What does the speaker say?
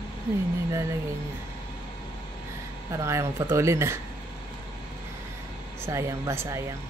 Ayun, nilalagay niya. Parang ayaw mong putulin ah. Sayang ba, sayang.